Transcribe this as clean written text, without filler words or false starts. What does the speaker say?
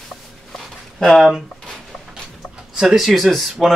So this uses one